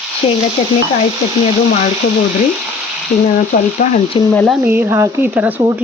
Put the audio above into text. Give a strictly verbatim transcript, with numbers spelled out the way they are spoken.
ಶೇಂಗಾ ಚಟ್ನಿ, ಕಾಯಿ ಚಟ್ನಿ ಅದು ಮಾಡ್ಕೋಬೋದು ರೀ. ಈಗ ನಾನು ಸ್ವಲ್ಪ ಹಂಚಿನ ಮೇಲೆ ನೀರು ಹಾಕಿ ಈ ಥರ ಸೂಟ್.